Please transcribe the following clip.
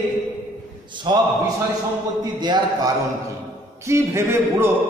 সব বিষয় সম্পত্তি দেওয়ার কারণ কি? কি ভেবে বুড়ো?